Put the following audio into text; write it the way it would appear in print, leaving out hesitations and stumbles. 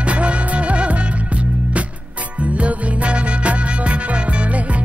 Loving on me hot for falling.